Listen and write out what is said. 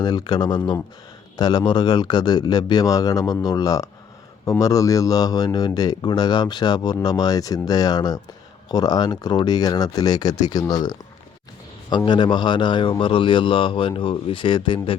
നിലനിൽക്കണമെന്നും തലമുറകൾക്കത് ലഭ്യമാകണമെന്നുള്ള ഉമർ റളിയല്ലാഹു അൻഹുവിന്റെ ഗുണകാംക്ഷാപൂർണമായ ചിന്തയാണ് ഖുർആൻ ക്രോഡീകരണത്തിലേക്കെത്തിക്കുന്നത്. അങ്ങനെ മഹാനായ ഉമർ റളിയല്ലാഹു അൻഹു വിഷയത്തിന്റെ